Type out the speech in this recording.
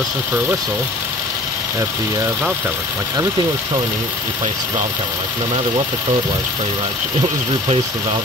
Listen for a whistle at the valve cover. Like everything was telling me replace the valve cover. Like no matter what the code was, pretty much, it was replace the valve.